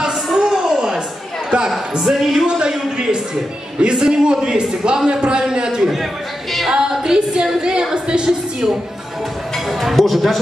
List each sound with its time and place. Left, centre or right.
0.0 s a sound: centre
2.0 s speech: centre
2.4 s a man's voice: right
9.7 s speech: centre